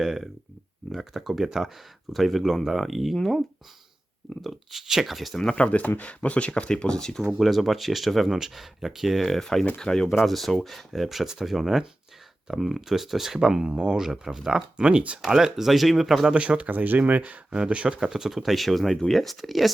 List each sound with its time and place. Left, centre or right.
0.0 s speech: centre
4.4 s speech: centre
5.5 s speech: left; by 7.3 s centre
7.3 s speech: centre
9.2 s speech: centre
10.2 s speech: centre; by 15.2 s right
15.3 s speech: centre
16.3 s speech: right
16.6 s speech: right
17.5 s speech: right
18.0 s speech: centre